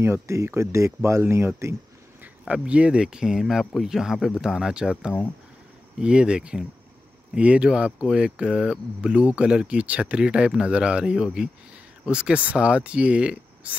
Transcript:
होती, कोई देखभाल नहीं होती। अब ये देखें, मैं आपको यहाँ पे बताना चाहता हूँ, ये देखें, ये जो आपको एक ब्लू कलर की छतरी टाइप नज़र आ रही होगी, उसके साथ ये।